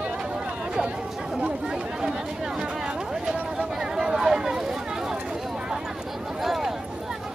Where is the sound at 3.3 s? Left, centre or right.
Centre.